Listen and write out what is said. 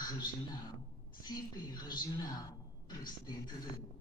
Regional, CP Regional, procedente de.